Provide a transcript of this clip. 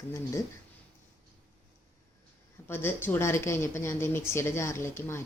ുന്നുണ്ട്. അപ്പോൾ അത് ചൂടാറി കഴിഞ്ഞപ്പോൾ ഞാൻ മിക്സിയുടെ ജാറിലേക്ക് മാറ്റി.